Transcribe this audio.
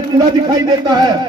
कूड़ा दिखाई देता है।